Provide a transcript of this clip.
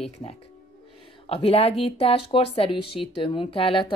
A világítást korszerűsítő munkálatai.